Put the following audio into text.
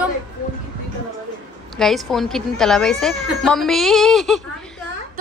Guys, phone की इतनी तलब है इसे। मम्मी।